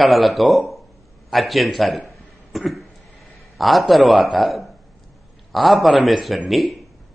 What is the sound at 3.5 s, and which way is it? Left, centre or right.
A man's voice, centre.